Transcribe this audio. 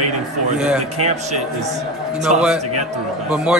Waiting for. The camp shit is tough You know what? to get through. But more.